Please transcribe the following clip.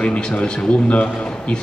Reina Isabel II.